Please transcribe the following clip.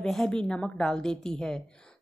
वह भी नमक डाल देती है।